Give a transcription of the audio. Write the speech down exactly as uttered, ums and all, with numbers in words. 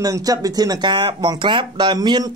នឹងចាត់វិធានការបង្ក្រាបដែលមាន។